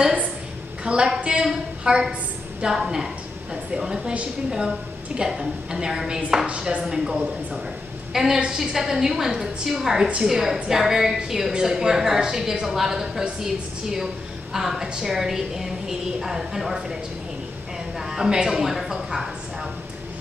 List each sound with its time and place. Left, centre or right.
0.8 s a woman's voice: centre
17.9 s speech: centre